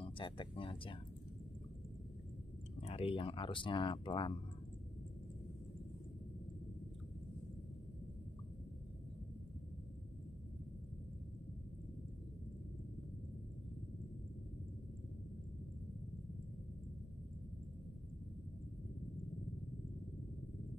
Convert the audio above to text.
Ceteknya aja, nyari yang arusnya pelan.